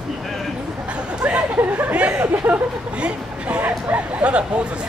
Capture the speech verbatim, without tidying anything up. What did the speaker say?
ええただポーズ。